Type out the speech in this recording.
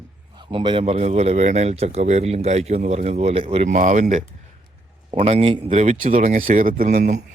മുമ്പേ ഞാൻ പറഞ്ഞതുപോലെ വേണേൽ ചക്ക വേരിലും കായ്ക്കുമെന്ന് പറഞ്ഞതുപോലെ ഒരു മാവിന്റെ ഉണങ്ങി ദ്രവിച്ചു തുടങ്ങിയ ശിഖരത്തിൽ നിന്നും